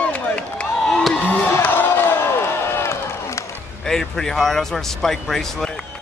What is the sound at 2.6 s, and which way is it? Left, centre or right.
Run, left.